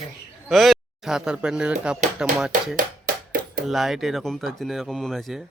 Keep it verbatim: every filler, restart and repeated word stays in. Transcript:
এই ছাতার প্যান্ডেলের কাপড়টা মারছে, লাইট এরকম, তার জন্য এরকম মনে হচ্ছে।